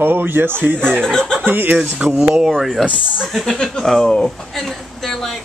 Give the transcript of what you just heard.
Oh, yes, he did. He is glorious. Oh. And they're like,